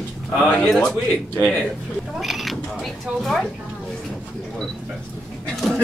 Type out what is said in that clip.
Oh, yeah, that's weird. Yeah. Big tall guy.